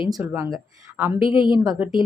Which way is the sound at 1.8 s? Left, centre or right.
Centre.